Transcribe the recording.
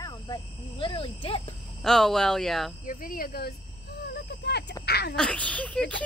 But you literally dip. Oh, well, yeah. Your video goes, oh, look at that.